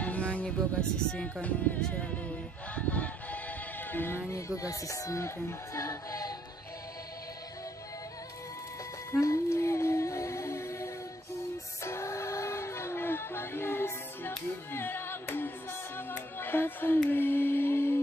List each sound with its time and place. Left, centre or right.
0.0 s music: left
4.6 s speech: left
9.2 s music: left